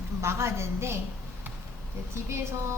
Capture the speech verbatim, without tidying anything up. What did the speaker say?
좀 막아야 되는데 디비에서.